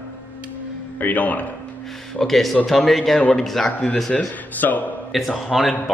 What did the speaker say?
Or you don't want to come? Okay, so tell me again what exactly this is. So it's a haunted